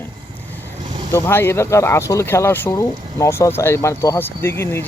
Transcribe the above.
তো ভাই এবারকার আসল খেলা শুরু। নওশাদ মানে ত্বহা সিদ্দিকী নিজে।